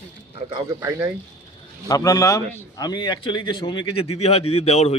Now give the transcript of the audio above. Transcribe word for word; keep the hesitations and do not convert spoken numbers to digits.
আর কাউকে পাই নাই। আপনার নাম? আমি অ্যাকচুয়ালি যে সৌমিকের যে দিদি হয়, দিদির দেওয়ার হই।